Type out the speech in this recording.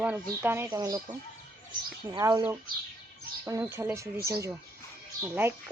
જોવાનું ભૂલતા નહીં તમે લોકો. અને આ વ્લોગ પણ છેલ્લે સુધી જોજો, લાઈક.